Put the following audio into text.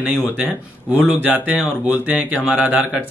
नहीं होते हैं, वो लोग जाते हैं और बोलते हैं कि हमारा आधार कार्ड।